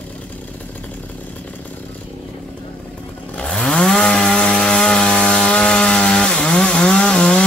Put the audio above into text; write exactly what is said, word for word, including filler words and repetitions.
(no speech)